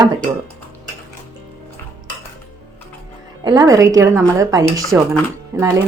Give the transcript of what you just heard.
പറ്റുള്ളൂ. എല്ലാ വെറൈറ്റികളും നമ്മൾ പരീക്ഷിച്ച് നോക്കണം, എന്നാലേ.